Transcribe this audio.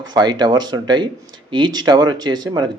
5 towers ఉంటాయి. Each tower వచ్చేసి మనకు.